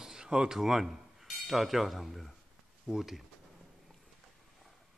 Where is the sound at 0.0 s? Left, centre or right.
Centre.